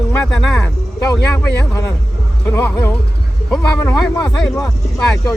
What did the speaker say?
มาแต่หน้าเจ้าย่างไปหยังเท่านั้นเพิ่นห้องเลยผมว่ามันห้อยมอไซค์ว่าป้าเจ้า